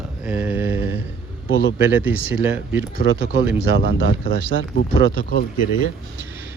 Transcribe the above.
Bolu Belediyesi ile bir protokol imzalandı arkadaşlar. Bu protokol gereği